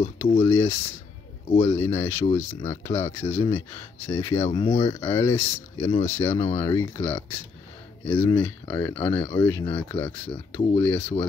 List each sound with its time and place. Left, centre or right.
0.3 s speech: centre
2.2 s speech: left
2.7 s speech: centre
4.5 s speech: left
5.0 s speech: centre
6.3 s speech: left
6.6 s speech: centre
8.9 s speech: left
9.4 s speech: centre